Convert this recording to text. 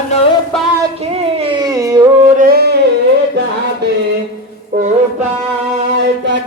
পাখি উড়ে যাবে, উপায়টা।